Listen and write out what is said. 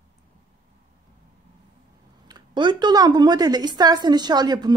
Boyutlu olan bu modeli isterseniz şal yapın.